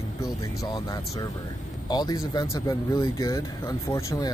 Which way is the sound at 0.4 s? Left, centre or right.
Centre.